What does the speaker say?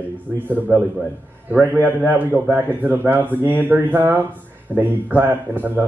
At least to the belly button. Directly after that, we go back into the bounce again 3 times, and then you clap and